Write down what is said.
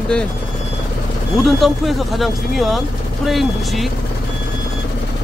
근데 모든 덤프에서 가장 중요한 프레임 부식.